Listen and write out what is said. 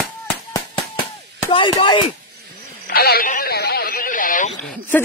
တော်ပြီ တော်ပြီ။